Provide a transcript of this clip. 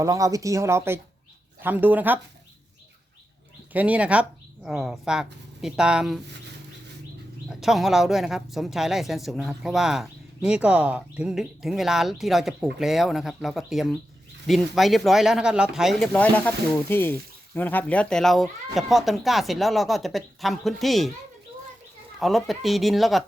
ลองเอาวิธีของเราไป ทำดูนะครับ แค่นี้นะครับ ฝากติดตาม ช่องของเราด้วยนะครับ สมชายไร่แสนสุขนะครับ เพราะว่านี่ก็ถึงเวลาที่เราจะปลูกแล้วนะครับ เราก็เตรียมดินไว้เรียบร้อยแล้วนะครับ เราไถเรียบร้อยแล้วครับ อยู่ที่นู่นนะครับแล้วแต่เราจะเพาะต้นกล้าเสร็จแล้วเราก็จะไปทำพื้นที่ เอารถไปตีดินแล้วก็